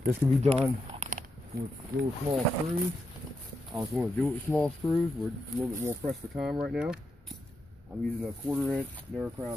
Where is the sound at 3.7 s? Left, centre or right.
Centre.